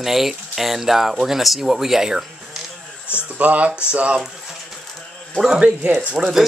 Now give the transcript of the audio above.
8, and we're going to see what we get here. It's the box. What are the big hits? What are the big